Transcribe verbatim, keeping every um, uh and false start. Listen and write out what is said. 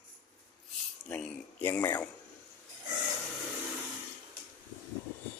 นั่งเลี้ยงแมว